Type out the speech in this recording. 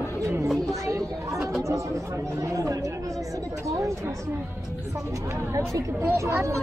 See the toy. I'll take a picture.